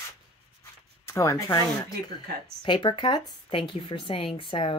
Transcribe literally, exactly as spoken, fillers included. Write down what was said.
Oh, I'm I trying not paper cuts. Paper cuts? Thank you for saying so.